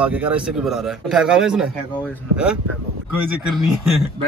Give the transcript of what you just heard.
आगे कह रहा है इससे क्यों बना रहा है? फेंका हुआ इसने, फेंका हुआ इसने। कोई जिक्र नहीं है।